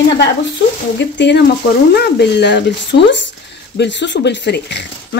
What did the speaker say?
هنا بقى بصوا، وجبت هنا مكرونه بالصوص وبالفراخ.